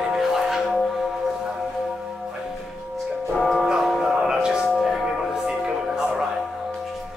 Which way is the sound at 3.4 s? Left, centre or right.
Centre.